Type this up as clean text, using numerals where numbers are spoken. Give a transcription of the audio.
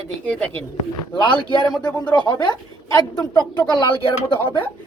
এই দেখেন লাল গিয়ারের মধ্যে বন্ধুরা হবে, একদম টকটকা লাল গিয়ারের মধ্যে হবে।